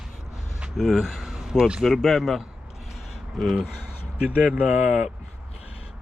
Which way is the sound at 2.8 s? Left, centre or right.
Centre.